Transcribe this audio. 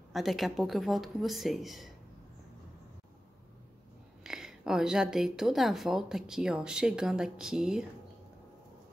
Aí daqui a pouco eu volto com vocês. Ó, já dei toda a volta aqui, ó, chegando aqui.